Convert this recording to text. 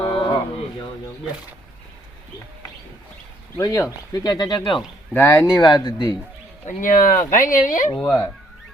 જાઓ, જાઓ, બે. બોલ્યો, શું કહેતા હતા, કયો? ગાયની વાત હતી. અહીંયા કઈ લેવી? ઓવે.